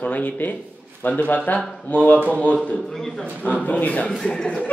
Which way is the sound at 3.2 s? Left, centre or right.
Left.